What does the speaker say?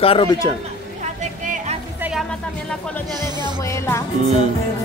Carro, bicha. Fíjate que así se llama también la colonia de mi abuela.